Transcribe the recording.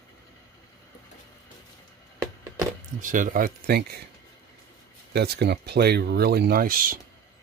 I said, I think that's going to play really nice.